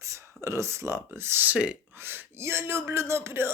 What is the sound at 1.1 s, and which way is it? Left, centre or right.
Speech, right.